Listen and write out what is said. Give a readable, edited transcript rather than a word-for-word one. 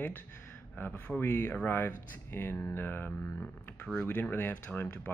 Before we arrived in Peru, we didn't really have time to buy.